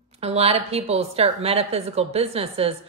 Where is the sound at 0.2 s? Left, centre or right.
Centre.